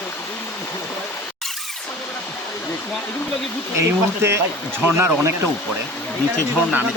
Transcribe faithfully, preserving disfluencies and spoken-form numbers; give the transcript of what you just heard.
এই মুহূর্তে ঝর্ণার অনেকটা উপরে, নিচে ঝর্ণা আমি।